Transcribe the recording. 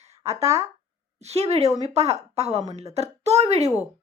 आता हे व्हिडिओ मी पाहावा म्हणलं तर तो व्हिडिओ.